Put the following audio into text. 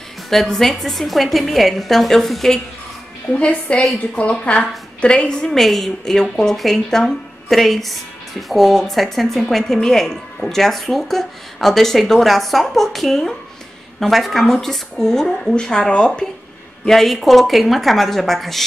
Então é 250 ml. Então eu fiquei com receio de colocar 3,5. Eu coloquei então 3. Ficou 750 ml de açúcar. Aí eu deixei dourar só um pouquinho. Não vai ficar muito escuro o xarope. E aí coloquei uma camada de abacaxi.